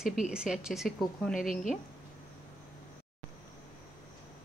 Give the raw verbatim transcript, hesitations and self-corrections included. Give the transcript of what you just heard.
से भी इसे अच्छे से कुक होने देंगे।